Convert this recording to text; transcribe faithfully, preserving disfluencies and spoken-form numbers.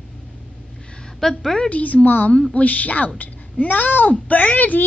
But Birdie's mom would shout, "No, Birdie!